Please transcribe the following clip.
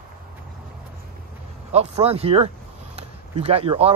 Up front here, we've got your auto